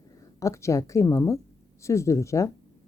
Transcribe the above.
Akciğer kıymamı süzdüreceğim.